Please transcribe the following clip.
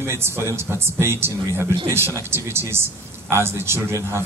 Inmates for them to participate in rehabilitation activities as the children have.